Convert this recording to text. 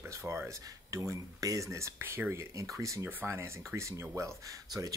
As far as doing business, period, increasing your finance, increasing your wealth so that